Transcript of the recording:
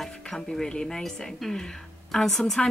Can be really amazing. And sometimes